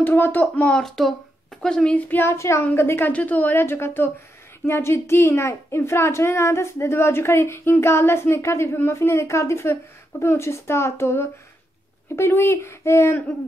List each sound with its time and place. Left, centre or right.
0.0 s speech: left
0.7 s a woman's voice: centre
2.0 s speech: left
2.2 s a woman's voice: left
3.1 s speech: left
3.6 s a woman's voice: left